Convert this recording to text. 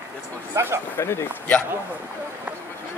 Sascha. Benedikt. Ja.